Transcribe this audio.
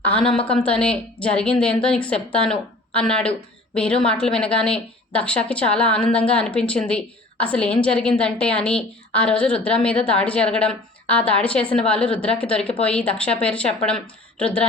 ఆ నమ్మకంతోనే జరిగిందేందో నీకు చెప్తాను అన్నాడు. వీరు మాటలు వినగానే దక్షకి చాలా ఆనందంగా అనిపించింది. అసలు ఏం జరిగిందంటే అని ఆ రోజు రుద్ర మీద దాడి జరగడం, ఆ దాడి చేసిన వాళ్ళు రుద్రకి దొరికిపోయి దక్ష పేరు చెప్పడం, రుద్ర.